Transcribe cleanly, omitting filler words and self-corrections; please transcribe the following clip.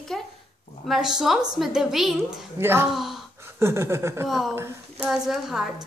Maar soms met de wind. Ja. Oh, wow, dat was wel hard.